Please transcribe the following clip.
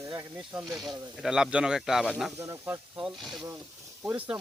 নিঃসন্দেহে করা যায়। এটা লাভজনক একটা আবাদ না? লাভজনক ফল এবং পরিশ্রম।